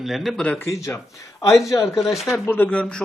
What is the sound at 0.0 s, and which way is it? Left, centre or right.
Speech, centre.